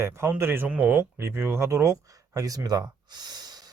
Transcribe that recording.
파운드리 종목 리뷰하도록 하겠습니다.